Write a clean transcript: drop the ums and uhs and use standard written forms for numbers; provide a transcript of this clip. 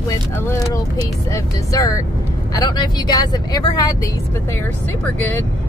With a little piece of dessert. I don't know if you guys have ever had these, but they are super good.